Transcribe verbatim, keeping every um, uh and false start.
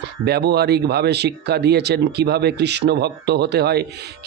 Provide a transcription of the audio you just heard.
ব্যবহারিকভাবে শিক্ষা দিয়েছেন কিভাবে কৃষ্ণ ভক্ত হতে হয়।